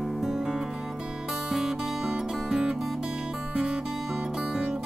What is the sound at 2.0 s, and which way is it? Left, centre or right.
Music, centre.